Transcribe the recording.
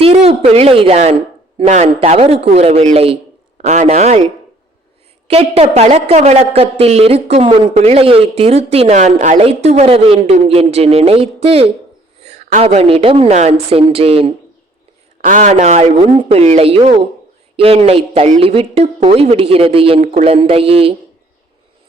திரு பிள்ளைதான், நான் தவறு கூறவில்லை. ஆனால் கெட்ட பழக்க வழக்கத்தில் இருக்கும் உன் பிள்ளையை திருத்தி நான் அழைத்து வர வேண்டும் என்று நினைத்து அவனிடம் நான் சென்றேன். ஆனால் உன் பிள்ளையோ என்னை தள்ளிவிட்டு போய்விடுகிறது என் குழந்தையே.